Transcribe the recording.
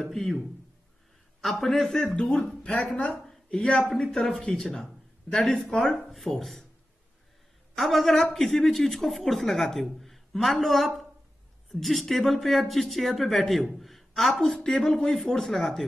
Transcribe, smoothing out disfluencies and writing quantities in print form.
PU, अपने से दूर फेंकना या अपनी तरफ खींचना, that is called force. अब अगर आप किसी भी चीज को फोर्स लगाते हो, मान लो आप जिस टेबल पे या जिस चेयर पे बैठे हो, आप उस टेबल को ही फोर्स लगाते हो।